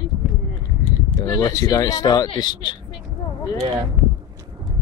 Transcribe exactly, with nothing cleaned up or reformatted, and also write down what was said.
Uh, watch you don't start this. Yeah.